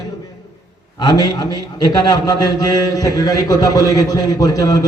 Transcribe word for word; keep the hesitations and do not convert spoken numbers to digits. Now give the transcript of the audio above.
আমি এখানে আপনাদের যে সেক্রেটারি কথা বলে গেছেন, পরিচালনা।